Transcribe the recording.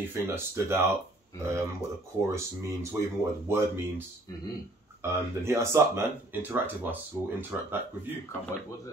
Anything that stood out, what the chorus means, what the word means, then hit us up, man. Interact with us. We'll interact back with you. What was it?